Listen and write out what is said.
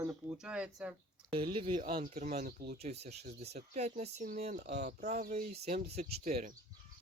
Мене виходить. Лівий анкер у мене получився 65 насінин, а правий 74.